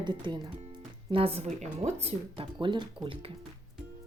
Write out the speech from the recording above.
Дитина. Назви емоцію та колір кульки.